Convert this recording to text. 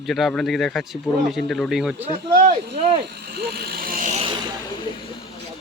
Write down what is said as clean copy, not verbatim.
যেটা আপনাদেরকে দেখাচ্ছি, পুরো মেশিনটা লোডিং হচ্ছে।